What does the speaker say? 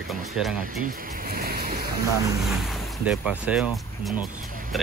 Conocieran aquí. Andan de paseo unos